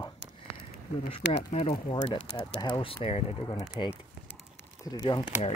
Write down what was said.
Little scrap metal hoard at the house there that they're going to take to the junkyard.